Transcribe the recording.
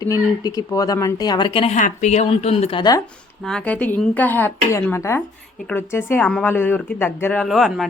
పుట్టినింటికి పోదామంటే ఎవరికైనా హ్యాపీగా ఉంటుంది కదా, నాకైతే ఇంకా హ్యాపీ అనమాట. ఇక్కడ వచ్చేసి అమ్మ వాళ్ళ ఊరికి దగ్గరలో అనమాట.